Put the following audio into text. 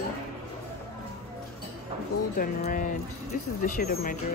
Gold and red. This is the shade of my dress.